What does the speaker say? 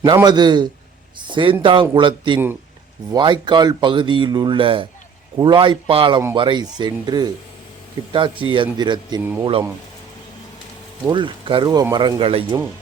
நமது சேந்தாங்குளத்தின் வாய்க்கால் பகுதியில் உள்ள குழாய்ப்பாலம் வரை சென்று கிட்டாச்சி இயந்திரத்தின் மூலம் முள் கருவ மரங்களையும்.